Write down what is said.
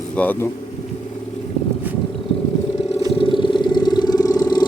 Ззаду.